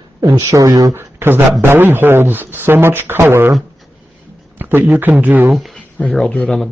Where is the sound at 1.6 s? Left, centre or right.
Right.